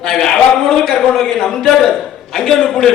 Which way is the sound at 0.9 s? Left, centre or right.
Left.